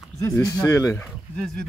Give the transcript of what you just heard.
Здесь видно, Веселье. Здесь видно.